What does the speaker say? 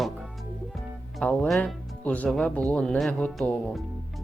Але УЗВ було не готово.